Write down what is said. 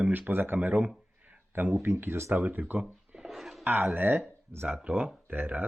Już poza kamerą. Tam łupinki zostały tylko. Ale za to teraz.